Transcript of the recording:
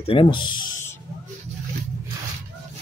Tenemos.